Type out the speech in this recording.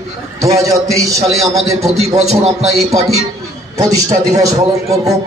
2023 সালে আমাদের প্রতি বছর আমরা এই পার্টির প্রতিষ্ঠা দিবস পালন করব।